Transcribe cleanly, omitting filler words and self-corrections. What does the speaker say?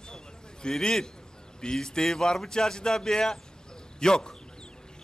Ferit, bir isteğin var mı çarşıdan be ya? Yok.